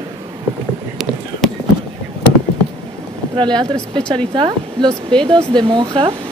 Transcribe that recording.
Tra le altre specialità, los pedos de monja.